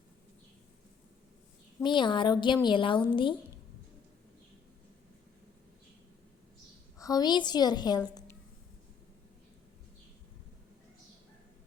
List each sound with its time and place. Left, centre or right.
1.8 s speech: centre
7.0 s a woman's voice: centre